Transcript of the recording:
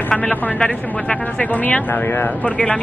Dejadme en los comentarios si en vuestra casa se comían. Navidad. Porque la